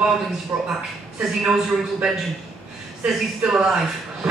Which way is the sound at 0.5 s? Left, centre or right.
Right.